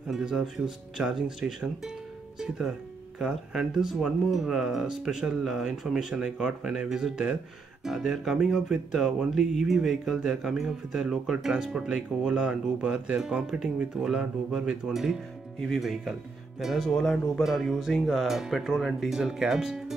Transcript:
And these are few charging station. See the car. And this one more special information I got when I visit there. They are coming up with only EV vehicle. They are coming up with a local transport like Ola and Uber. They are competing with Ola and Uber with only EV vehicle. Whereas Ola and Uber are using petrol and diesel cabs.